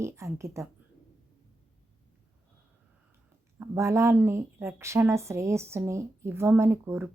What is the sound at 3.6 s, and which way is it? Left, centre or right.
A woman's voice, centre.